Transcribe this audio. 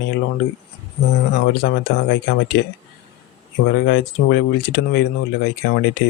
പണിയുള്ളതുകൊണ്ട് ആ ഒരു സമയത്താണ് കഴിക്കാൻ പറ്റിയത്. ഇവർ കഴിച്ചിട്ട് വിളിച്ചിട്ടൊന്നും വരുന്നുമില്ല കഴിക്കാൻ വേണ്ടിയിട്ട്.